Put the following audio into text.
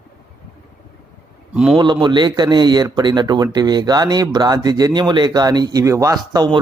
మూలము లేకనే ఏర్పడినటువంటివే గాని భ్రాంతిజన్యములే కాని ఇవి వాస్తవములు.